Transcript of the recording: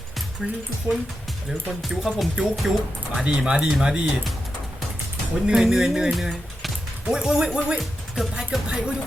เฮ้ยทุกคนเดี๋ยวทุกคนจุกครับผมจุกจุกมาดีมาดีมาดี โอ้ยเหนื่อยเหนื่อยเหนื่อยเหนื่อย โอ้ยโอ้ยโอ้ยโอ้ยโอ้ยเกือบตายเกือบตายโอ้ยทุก